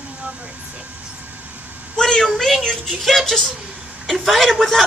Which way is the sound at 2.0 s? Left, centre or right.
Centre.